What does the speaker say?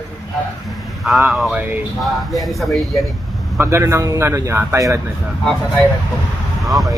Ah, okay. May ano sa may yanig. Pag gano'n ang ano niya, tie rod na siya. Ah, patay po. Okay.